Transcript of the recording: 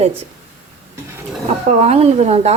அப்போ வாங்கினது நான்.